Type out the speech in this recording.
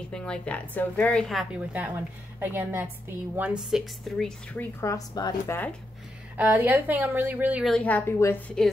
Anything like that. So very happy with that one. Again, that's the 1633 crossbody bag. The other thing I'm really, really, really happy with is